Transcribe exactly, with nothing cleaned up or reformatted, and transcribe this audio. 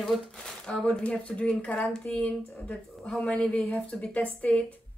What, uh, what we have to do in quarantine, that how many we have to be tested.